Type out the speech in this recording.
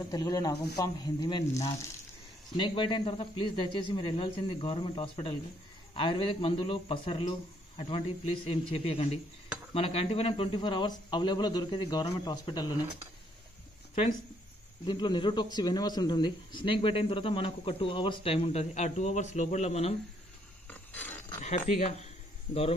తెలుగులో నాగుంపాం, హిందీ మే Nag. Snake bite అయిన తర్వాత ప్లీజ్ దయచేసి మీరు వెళ్ళాల్సింది గవర్నమెంట్ హాస్పిటల్కి. ఆయుర్వేదిక్ మందులు, పసర్లు అటువంటివి ప్లీజ్ ఏం చేపియకండి. మనకు antivenom 24 hours available దొరికేది గవర్నమెంట్ హాస్పిటల్లోనే. ఫ్రెండ్స్, దీంట్లో న్యూరోటాక్సిక్ వెనమస్ ఉంటుంది. స్నేక్ బైట్ అయిన తర్వాత మనకు ఒక 2 అవర్స్ టైం ఉంటుంది. ఆ 2 అవర్స్ లోపల మనం హ్యాపీగా గవర్నమెంట్.